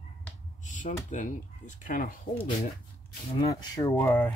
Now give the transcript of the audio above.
Something is kind of holding it. I'm not sure why.